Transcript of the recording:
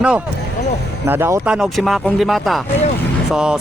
No. Nadautan og si Makong Dimata. So.